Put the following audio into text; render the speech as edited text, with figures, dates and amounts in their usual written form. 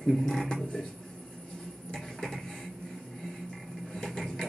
Entonces,